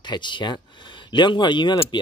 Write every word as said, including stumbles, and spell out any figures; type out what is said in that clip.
太浅。两块银元的边。